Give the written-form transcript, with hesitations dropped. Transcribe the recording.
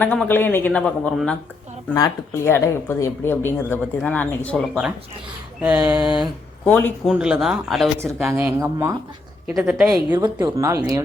வணக்கம் மக்களே, இன்றைக்கி என்ன பார்க்க போகிறோம்னா நாட்டுக்கோழி அடை வைப்பது எப்படி அப்படிங்கிறத பற்றி தான் நான் இன்றைக்கி சொல்ல போகிறேன். கோழி கூண்டில் தான் அடை வச்சுருக்காங்க எங்கள் அம்மா. கிட்டத்தட்ட 21 நாள்.